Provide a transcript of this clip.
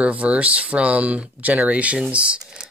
Reverse from Generations.